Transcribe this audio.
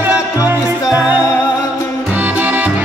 Tu amistad.